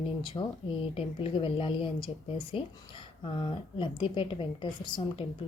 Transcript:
నుంచో ఈ టెంపుల్కి వెళ్ళాలి అని చెప్పేసి లబ్బిపేట వెంకటేశ్వర స్వామి టెంపుల్.